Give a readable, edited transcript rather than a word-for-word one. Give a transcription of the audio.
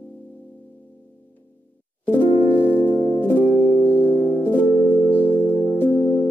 (no speech)